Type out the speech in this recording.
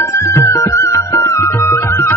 (no speech)